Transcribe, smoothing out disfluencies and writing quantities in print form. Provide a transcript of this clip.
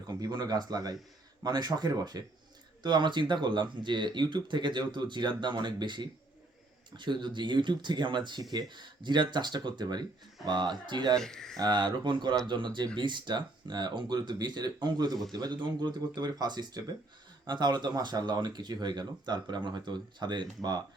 এরকম বিভিন্ন গাছ লাগাই, মানে শখের বসে। তো আমরা চিন্তা করলাম যে ইউটিউব থেকে যেহেতু জিরার দাম অনেক বেশি, সেহেতু যদি ইউটিউব থেকে আমরা শিখে জিরার চাষটা করতে পারি বা জিরার রোপণ করার জন্য যে বীজটা অঙ্কুরিত বীজ, এটা অঙ্কুরিত করতে পারি, যদি অঙ্কুরিত করতে পারি ফার্স্ট স্টেপে, তাহলে তো মাশাআল্লাহ অনেক কিছুই হয়ে গেল। তারপরে আমরা হয়তো ছাদে বা